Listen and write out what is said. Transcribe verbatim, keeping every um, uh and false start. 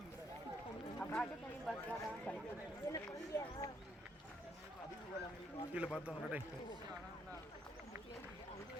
கீழே பார்த்து வாங்கடா டேய்.